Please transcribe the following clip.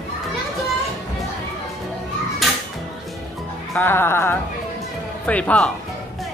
哈哈哈！肺泡。